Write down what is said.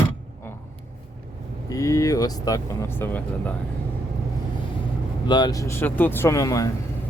О. І ось так воно все виглядає. Далі, ще тут що ми маємо?